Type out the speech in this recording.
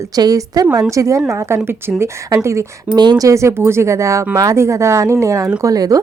చేయిస్తే మంచిది అని నాకు అనిపించింది. అంటే ఇది మేం చేసే పూజ కదా, మాది కదా అని నేను అనుకోలేదు.